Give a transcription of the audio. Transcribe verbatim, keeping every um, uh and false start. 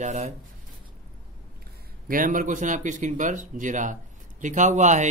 जा रहा है। ग्यारह नंबर क्वेश्चन आपकी स्क्रीन पर जी रहा लिखा हुआ है।